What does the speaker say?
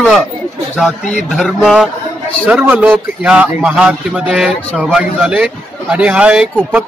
जाती, धर्म, सर्व लोक या महाआरतीमध्ये सहभागी झाले आणि हा एक उपक्रम.